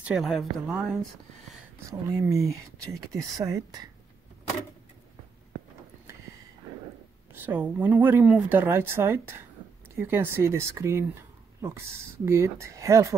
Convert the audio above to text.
Still have the lines. So let me check this side. So when we remove the right side, you can see the screen looks good. Half